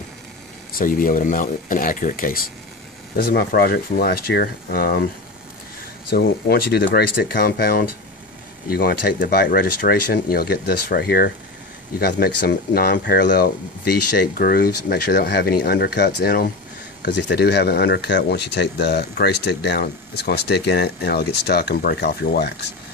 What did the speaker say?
So you'll be able to mount an accurate case. This is my project from last year. So once you do the Graystik compound, you're going to take the bike registration. You'll get this right here. You got to make some non-parallel V-shaped grooves. Make sure they don't have any undercuts in them, because if they do have an undercut, once you take the Graystik down, it's going to stick in it and it'll get stuck and break off your wax.